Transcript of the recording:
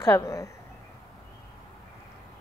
Covering.